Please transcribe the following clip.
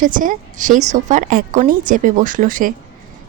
সেই সোফার এক কোণেই চেপে বসল সে।